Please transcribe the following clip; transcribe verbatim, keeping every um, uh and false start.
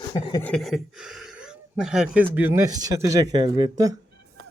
Herkes birine çatacak elbette.